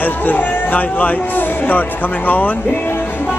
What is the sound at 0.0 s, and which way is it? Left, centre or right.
Speech, left.